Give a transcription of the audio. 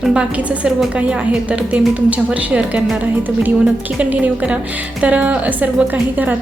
पण बाकीचं सर्व काही आहे तर ते मी तुमच्यावर शेअर करणार आहे. तर व्हिडिओ नक्की कंटिन्यू करा. तर सर्व काही घरात.